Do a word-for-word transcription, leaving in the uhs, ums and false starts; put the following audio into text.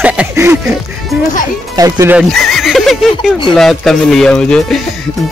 Accident blog का मिल गया मुझे।